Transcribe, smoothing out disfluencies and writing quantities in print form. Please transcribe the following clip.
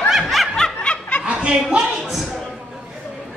I can't wait.